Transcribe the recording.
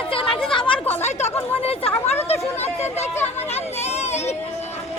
Chain আছে আমার গলায়, তখন মনে হচ্ছে আমারও তো শোনাচ্ছেন, দেখছি আমার আর নেই।